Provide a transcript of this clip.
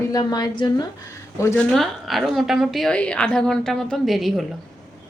দিলাম মায়ের জন্য, ওই জন্য আরও মোটামুটি ওই আধা ঘন্টা মতন দেরি হলো।